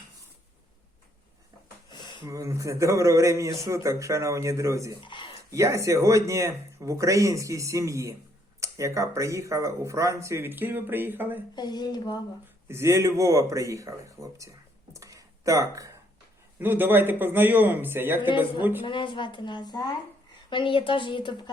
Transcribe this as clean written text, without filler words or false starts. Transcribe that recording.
Доброго времени суток, шановні друзі. Я сьогодні в українській сім'ї, яка приїхала у Францію. Відкіль ви приїхали? Зі Львова. Зі Львова приїхали, хлопці. Так. Ну, давайте познайомимося. Як тебе звуть? Мене звати Назар. У мене є теж YouTube.